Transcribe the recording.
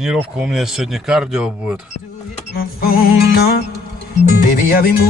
Тренировка у меня сегодня кардио будет.